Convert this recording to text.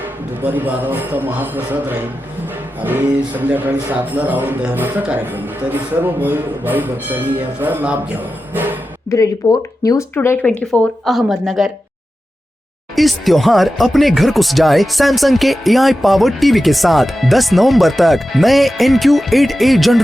दुपारी 12 वाजता महाप्रसाद राहील आणि संध्याकाळी 7ला रावण दहनाचा कार्यक्रम. तरी सर्व भाविक भक्तांनी याचा लाभ घ्यावा. Bureau report, News Today 24, Ahmednagar. इस त्योहार अपने घर को सजाए सैमसंग के AI power TV के साथ। 10 नवंबर तक नए NQ8A।